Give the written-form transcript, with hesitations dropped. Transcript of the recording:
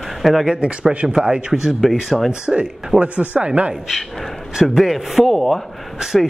And I get an expression for h, which is b sine c. Well, it's the same h. So therefore, c